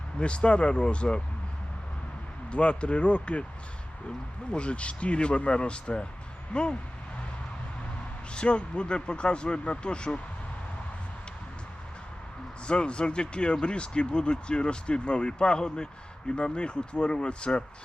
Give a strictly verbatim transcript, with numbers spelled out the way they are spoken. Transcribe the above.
Не стара роза, два-три роки, ну, може, чотири вона росте. Ну, все буде показувати на те, що за- завдяки обрізки будуть рости нові пагони і на них утворюватися.